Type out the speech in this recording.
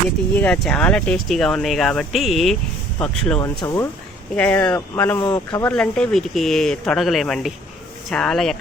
తీయగా చాలా టేస్టీగా ఉన్నాయి కాబట్టి పక్షులు ఉంచవు. ఇక మనము కవర్లు అంటే వీటికి తొడగలేమండి. చాలా.